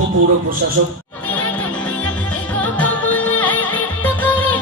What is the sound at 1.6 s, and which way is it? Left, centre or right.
Music, centre.